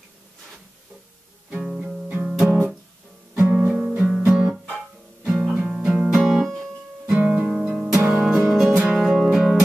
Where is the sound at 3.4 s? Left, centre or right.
Centre.